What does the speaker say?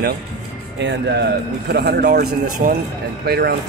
And we put $100 in this one and played around.